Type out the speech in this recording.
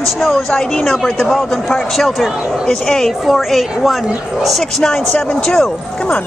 Snow's ID number at the Baldwin Park shelter is A4816972. Come on,